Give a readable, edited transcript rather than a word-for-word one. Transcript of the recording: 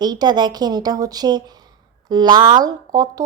এইটা দেখেন, এটা হচ্ছে লাল, কত।